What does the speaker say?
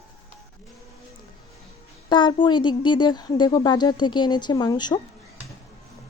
তারপর এদিক দিয়ে দেখো বাজার থেকে এনেছে মাংস।